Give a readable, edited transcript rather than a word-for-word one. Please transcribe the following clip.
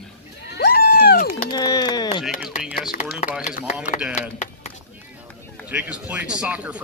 Yay! Jake is being escorted by his mom and dad. Jake has played soccer for